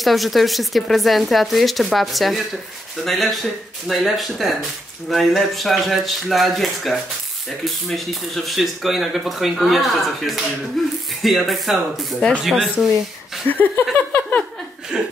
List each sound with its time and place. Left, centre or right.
0.0 s speech: centre
13.5 s a sound: left
14.9 s speech: centre